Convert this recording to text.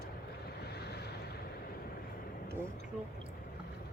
Otro.